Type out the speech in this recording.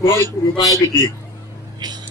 Kɔc ku bï baai bï dik.